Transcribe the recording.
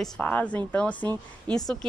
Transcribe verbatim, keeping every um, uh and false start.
Fazem. Então, assim, isso que